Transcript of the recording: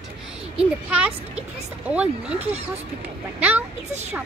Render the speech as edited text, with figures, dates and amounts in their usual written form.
In the past, it was the old mental hospital, but now it's a shop.